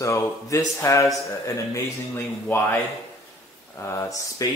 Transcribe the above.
So this has an amazingly wide space.